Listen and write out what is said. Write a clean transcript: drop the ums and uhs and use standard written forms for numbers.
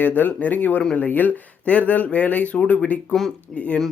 தேர்தல் நெருங்கி வரும் நிலையில் தேர்தல் வேலை சூடுபிடிக்கும்.